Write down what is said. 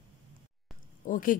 Okay.